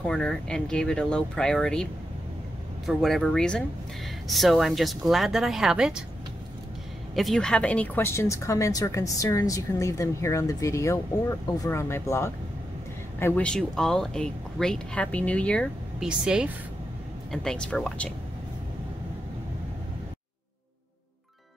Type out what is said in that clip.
Corner and gave it a low priority for whatever reason. So I'm just glad that I have it. If you have any questions, comments, or concerns, you can leave them here on the video or over on my blog. I wish you all a great Happy New Year. Be safe, and thanks for watching.